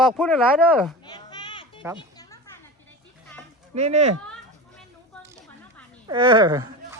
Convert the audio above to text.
ขอบคุณหลายๆเด้อ ครับ นี่นี่ เออ